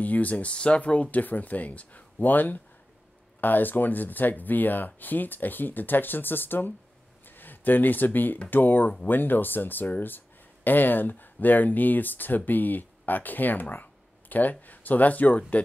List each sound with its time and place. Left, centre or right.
0.0 s speech: left